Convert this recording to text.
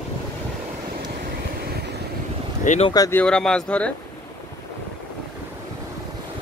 এই নৌকা দিয়ে ওরা মাছ ধরে।